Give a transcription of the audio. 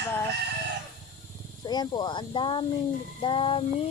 So, ayan po, ang daming, dami.